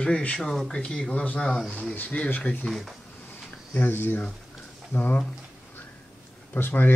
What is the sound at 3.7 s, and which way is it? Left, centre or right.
Speech, left.